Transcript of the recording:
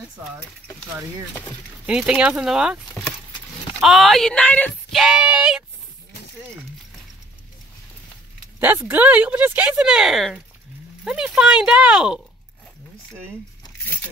Inside. Inside of here. Anything else in the box? Oh, United Skates! Let me see. That's good. You can put your skates in there. Let me find out. Let me see.